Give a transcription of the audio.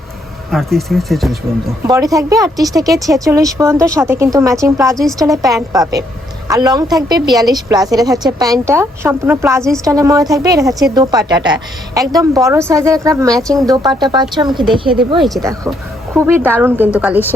38 থেকে 46 পর্যন্ত। বডি থাকবে 38 থেকে 46 পর্যন্ত, সাথে কিন্তু ম্যাচিং প্লাজো স্টাইলে প্যান্ট পাবে। আর লং থাকবে 42 প্লাস। এটা থাকছে প্যান্টটা, সম্পূর্ণ প্লাজো স্টাইলের মধ্যে থাকবে। এটা থাকছে দোপাট্টাটা, একদম বড় সাইজের একটা ম্যাচিং দোপাট্টা পাচ্ছ। আমি কি দেখিয়ে দেবো, এই যে দেখো, খুবই দারুণ কিন্তু কালেকশন।